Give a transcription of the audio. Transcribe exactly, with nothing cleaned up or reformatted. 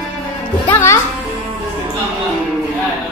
得啊！